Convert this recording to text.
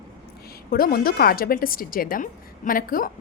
ఇప్పుడు ముందు కాజా belt stitch చేద్దాం. మనకు.